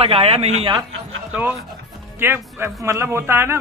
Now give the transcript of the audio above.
लगाया नहीं यार, तो क्या मतलब होता है ना।